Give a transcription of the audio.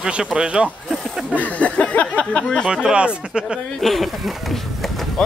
Вообще проезжал? Хоть раз.